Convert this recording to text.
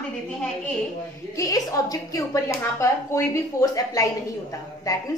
दे देते हैं ए कि इस ऑब्जेक्ट के ऊपर यहाँ पर कोई भी फोर्स अप्लाई नहीं होता, that means.